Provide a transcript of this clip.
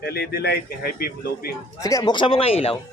LED light, may high beam, low beam. Sige, buksan mo nga yung ilaw.